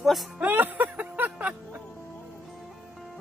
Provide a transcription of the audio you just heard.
Bos.